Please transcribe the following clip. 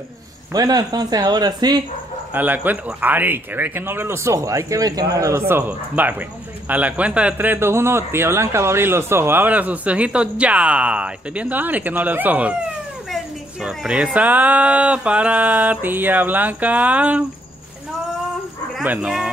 Bueno, entonces ahora sí, a la cuenta. Ari, hay que ver que no abre los ojos, hay que ver que no abre los ojos. Va, pues. A la cuenta de 3, 2, 1, tía Blanca va a abrir los ojos. Abra sus ojitos ya. Estoy viendo a Ari que no abre los ojos. Sorpresa para tía Blanca. No, gracias. Bueno.